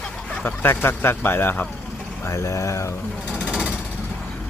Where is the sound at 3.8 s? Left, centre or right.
Centre.